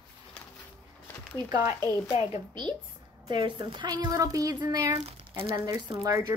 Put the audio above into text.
We've got a bag of beads. There's some tiny little beads in there, and then there's some larger